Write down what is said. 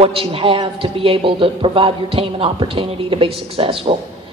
What you have to be able to provide your team an opportunity to be successful.